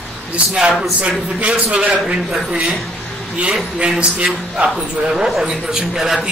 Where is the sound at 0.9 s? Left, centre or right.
Right.